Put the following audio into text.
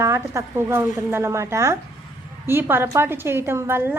తక్కువగా ఉంటుందన్నమాట. ఈ పొరపాటు చేయటం వల్ల.